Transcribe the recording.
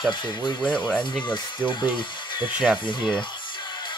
Championship. Will he win it, or Ending will still be the champion here?